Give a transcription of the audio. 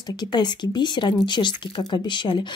Китайский бисер, а не чешский, как обещали.